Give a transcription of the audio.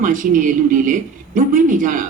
မှာရှိနေတဲ့လူတွေလည်းလုပ်ပေးနေကြတာ။